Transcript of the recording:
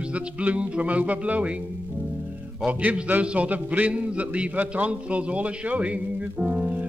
That's blue from overblowing, or gives those sort of grins that leave her tonsils all a-showing.